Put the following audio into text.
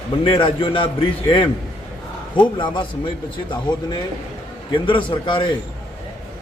બંને રાજ્યોના બ્રિજ એમ ખૂબ લાંબા સમય પછી દાહોદને કેન્દ્ર સરકારે.